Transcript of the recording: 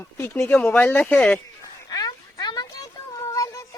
পিকনিকে মোবাইল দেখে। আমাকে তো মোবাইল।